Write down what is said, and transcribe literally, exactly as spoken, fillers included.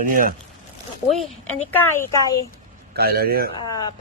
เนี่ย อุ้ย อันนี้ไก่ไก่ ไก่อะไรเนี่ย เอ่อ